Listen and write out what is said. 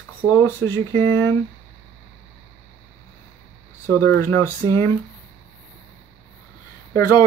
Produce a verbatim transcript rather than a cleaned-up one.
Close as you can so there's no seam. There's always